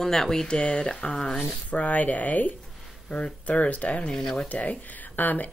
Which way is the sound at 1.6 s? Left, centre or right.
Left.